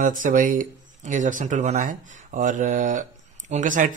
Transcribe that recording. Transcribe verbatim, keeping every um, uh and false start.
मदद से भाई ये जंक्शन टूल बना है। और उनके साइड।